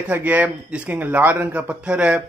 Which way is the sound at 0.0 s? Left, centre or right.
Right.